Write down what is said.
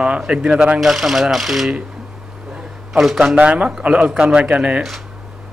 එක් දින තරඟ ගත්තම මම දැන් අපි අලුත් කණ්ඩායමක්, අලුත් කණ්ඩායමක් කියන්නේ.